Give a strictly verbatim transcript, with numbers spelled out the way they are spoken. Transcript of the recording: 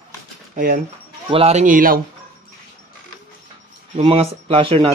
Ayan. Wala ring ilaw. Yung mga flasher natin.